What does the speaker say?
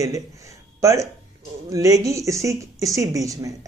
ले ले, पर लेगी इसी बीच में।